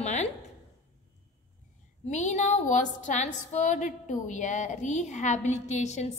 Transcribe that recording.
Month, Meena was transferred to a rehabilitation.